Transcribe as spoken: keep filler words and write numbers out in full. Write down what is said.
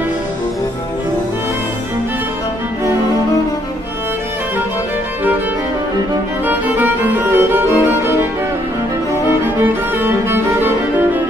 (no speech)